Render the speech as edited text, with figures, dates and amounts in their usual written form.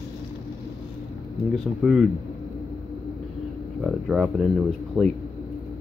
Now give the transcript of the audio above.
And get some food. Try to drop it into his plate.